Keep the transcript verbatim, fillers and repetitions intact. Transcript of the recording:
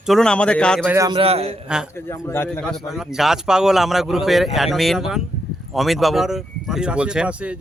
চলুন আমাদের কাজ। এবারে আমরা হ্যাঁ। গাছ লাগাতে পারি। গাছ পাগল আমরা গ্রুপের অ্যাডমিন অমিত বাবু কিছু বলছেন।